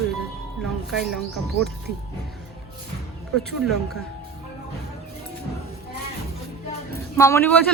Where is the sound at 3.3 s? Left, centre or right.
Centre.